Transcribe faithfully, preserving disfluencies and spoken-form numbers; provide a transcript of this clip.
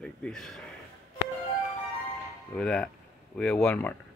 Like this. Look at that. We at Walmart.